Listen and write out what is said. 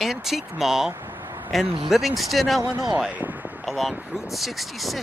Antique Mall in Livingston, Illinois, along Route 66.